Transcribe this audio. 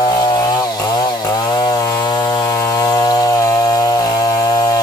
(no speech)